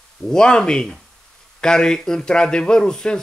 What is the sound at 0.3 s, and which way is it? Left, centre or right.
A man's voice, centre.